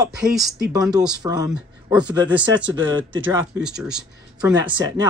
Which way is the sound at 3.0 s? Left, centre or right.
Right.